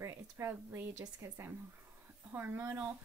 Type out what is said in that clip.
It's probably just because I'm hormonal.